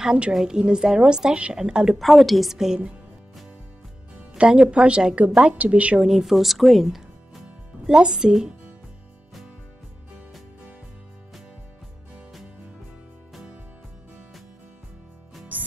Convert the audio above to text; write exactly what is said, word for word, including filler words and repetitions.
hundred in the zero section of the Properties pane. Then your project goes back to be shown in full screen. Let's see.